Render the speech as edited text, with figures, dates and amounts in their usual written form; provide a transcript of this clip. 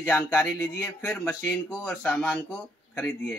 जानकारी लीजिए, फिर मशीन को और सामान को खरीदिए।